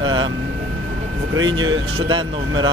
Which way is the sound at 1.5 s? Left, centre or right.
Centre.